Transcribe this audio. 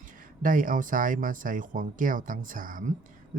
ได้เอาทรายมาใส่ข่วงแก้วตังสาม